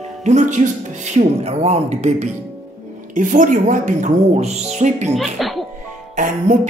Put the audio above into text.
Do not use perfume around the baby. Avoid rubbing walls, sweeping, and mopping.